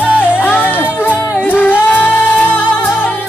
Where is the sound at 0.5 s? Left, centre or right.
Left.